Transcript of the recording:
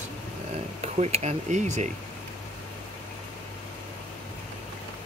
Quick and easy.